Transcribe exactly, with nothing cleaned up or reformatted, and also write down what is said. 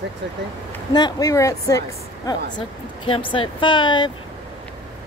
Six, I think. No, we were at six. Five. Oh, so campsite five.